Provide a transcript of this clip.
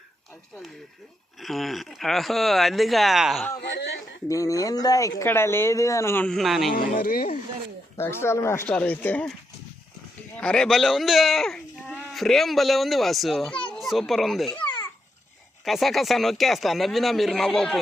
ఓహో, అదిగా. నేనేందా ఇక్కడ లేదు అనుకుంటున్నా నేను. మరి ఎక్స్ట్రా మాస్టర్ అయితే. అరే భలే ఉంది ఫ్రేమ్, భలే ఉంది వాసు, సూపర్ ఉంది. కస కస నొక్కేస్తా, నవ్వినా మీరు నవ్వకపోయినా.